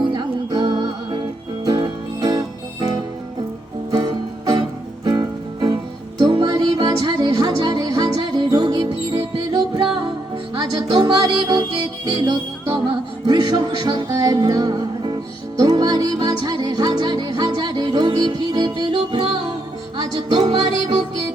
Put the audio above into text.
কুলাঙ্গার। তোমারই মাঝারে হাজারে হাজারে রোগী ফিরে পেল প্রাণ, আজ তোমারই বুকে তিলোত্তমা নৃশংসতায় ম্লান। তোমারই মাঝারে হাজারে হাজারে রোগী ফিরে পেল প্রাণ, আজ তোমারই বুকে।